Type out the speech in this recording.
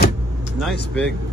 Nice big